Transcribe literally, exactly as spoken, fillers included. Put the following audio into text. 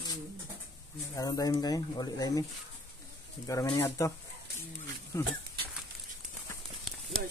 Aron tayo kayo, uli tayo mi. Siguro mi ni adto.